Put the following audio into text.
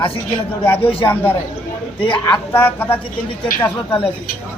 नाशिक जिल्ह्यात जेवढे आदिवासी आमदार आहे ते आत्ता कदाचित त्यांची चर्चा सुद्धा चालू असेल.